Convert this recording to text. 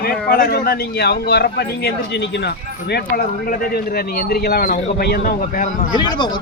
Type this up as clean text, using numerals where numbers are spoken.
வேட்பாளர் வந்தா நீங்க அவங்க வர்றப்ப நீங்க எந்திரிச்சு நிக்கணும். வேட்பாளர் உங்களை தேடி வந்துருக்காரு, நீங்க எந்திரிக்கலாம் வேணாம். உங்க பையன் தான், உங்க பேரன் தான்.